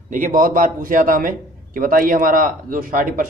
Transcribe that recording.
देखिए बहुत बार पूछा जाता हमें कि बताइए हमारा जो 60%